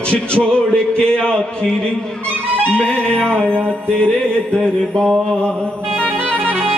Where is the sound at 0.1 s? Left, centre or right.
Left.